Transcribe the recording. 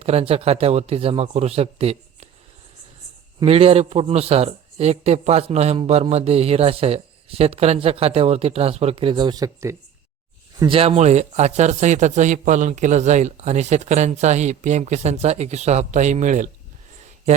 शेतकऱ्यांच्या खात्यावरती जमा करू शकते. मीडिया रिपोर्टनुसार 1 ते 5 नोव्हेंबरमध्ये ही राशी शेतकऱ्यांच्या खात्यावरती ट्रान्सफर केली जाऊ शकते, ज्यामुळे आचारसंहिताचंही पालन केलं जाईल आणि शेतकऱ्यांचाही PM किसानचा 21वा हप्ताही मिळेल. या.